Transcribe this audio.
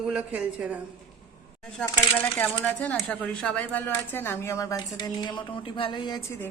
এগুলো খেলছে না। সকালবেলা কেমন আছেন? আশা করি সবাই ভালো আছেন। আমি আমার বাচ্চাদের নিয়ে মোটামুটি ভালোই আছি।